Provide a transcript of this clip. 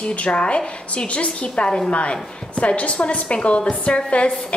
Too dry, so you just keep that in mind. So I just want to sprinkle the surface.